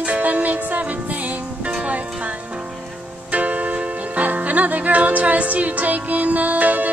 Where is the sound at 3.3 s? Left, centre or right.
Right.